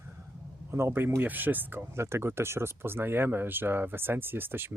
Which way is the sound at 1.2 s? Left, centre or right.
Right.